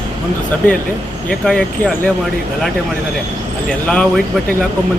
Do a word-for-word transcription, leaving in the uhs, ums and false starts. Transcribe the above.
ಒಂದು ಸಭೆಯಲ್ಲಿ ಏಕಾಏಕಿ ಹಲ್ಲೆ ಮಾಡಿ ಗಲಾಟೆ ಮಾಡಿದ್ದಾರೆ. ಅಲ್ಲಿ ಎಲ್ಲ ವೈಟ್ ಬಟ್ಟೆಗಳು ಹಾಕೊಂಡ್ಬಂದು.